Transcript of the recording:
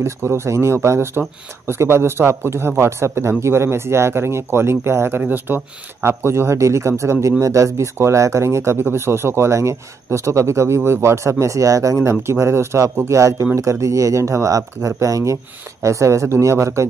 Score सही नहीं हो पाए दोस्तों। उसके बाद दोस्तों आपको जो है व्हाट्सएप पे धमकी भरे मैसेज आया करेंगे, कॉलिंग पे आया करेंगे दोस्तों। आपको जो है डेली कम से कम दिन में 10-20 कॉल आया करेंगे, कभी कभी 100-100 कॉल आएंगे दोस्तों। कभी कभी वो व्हाट्सएप मैसेज आया करेंगे धमकी भरे दोस्तों आपको कि आज पेमेंट कर दीजिए, एजेंट हम आपके घर पे आएंगे, ऐसा वैसे दुनिया भर का।